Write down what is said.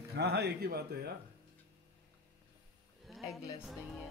हाँ हाँ, एक ही बात है यार। एगलेस नहीं है।